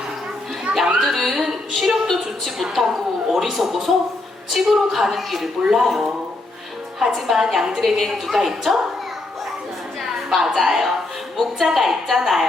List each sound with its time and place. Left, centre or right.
0.7 s a child's voice: right
1.0 s a woman's voice: centre
7.3 s a woman's voice: centre
10.2 s a woman's voice: centre